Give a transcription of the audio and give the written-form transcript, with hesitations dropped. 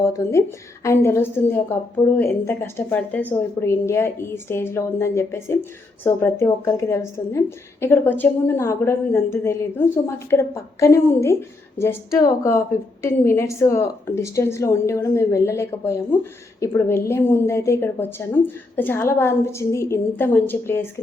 అవుతుంది. అండ్ తెలుస్తుంది ఒకప్పుడు ఎంత కష్టపడితే సో ఇప్పుడు ఇండియా ఈ స్టేజ్లో ఉందని చెప్పేసి సో ప్రతి ఒక్కరికి తెలుస్తుంది. ఇక్కడికి వచ్చే ముందు నాకు కూడా ఇదంతా తెలియదు. సో మాకు ఇక్కడ పక్కనే ఉంది, జస్ట్ ఒక 15 మినిట్స్ డిస్టెన్స్లో ఉండి కూడా మేము వెళ్ళలేకపోయాము. ఇప్పుడు వెళ్ళే ముందు అయితే ఇక్కడికి వచ్చాను. సో చాలా బాగా అనిపించింది, ఇంత మంచి ప్లేస్కి.